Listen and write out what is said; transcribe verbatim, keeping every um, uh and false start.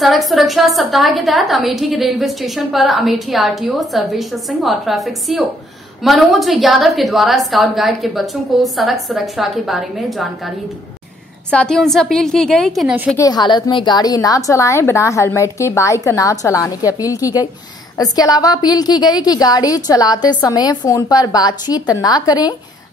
सड़क सुरक्षा सप्ताह के तहत अमेठी के रेलवे स्टेशन पर अमेठी आरटीओ सर्वेश सिंह और ट्रैफिक सीओ मनोज यादव के द्वारा स्काउट गाइड के बच्चों को सड़क सुरक्षा के बारे में जानकारी दी। साथ ही उनसे अपील की गई कि नशे की हालत में गाड़ी ना चलाएं, बिना हेलमेट के बाइक ना चलाने की अपील की गई। इसके अलावा अपील की गई कि गाड़ी चलाते समय फोन पर बातचीत ना करें।